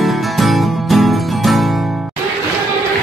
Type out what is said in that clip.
(no speech)